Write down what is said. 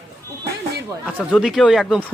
উপরে নির্ভর। আচ্ছা, যদি কেউ একদম।